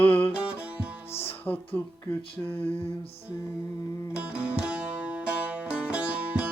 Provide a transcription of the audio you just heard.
satıp göçersin.